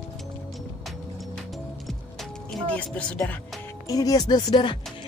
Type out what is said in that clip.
Ini dia saudara-saudara. Ini dia saudara-saudara.